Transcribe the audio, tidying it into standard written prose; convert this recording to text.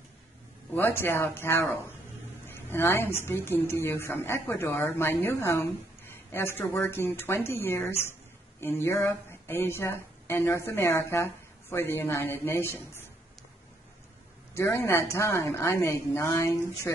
Wo jiao Carol, and I am speaking to you from Ecuador, my new home, after working 20 years in Europe, Asia, and North America for the United Nations. During that time, I made 9 trips.